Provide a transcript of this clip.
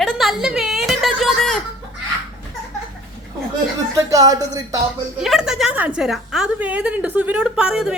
എടാ നല്ല വേനുണ്ടോ അത്? ഇവിടുത്തെ ഞാൻ കാണിച്ചു തരാം. അത് വേദന ഉണ്ട്. സുബിനോട് പറയത്.